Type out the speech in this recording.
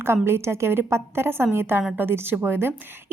Complete ആക്കി അവർ 10:30 സമയത്താണ് കേട്ടോ തിരിച്ചു പോയത്.